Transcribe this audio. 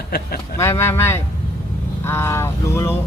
ไม่ไม่ไม่ รู้รู้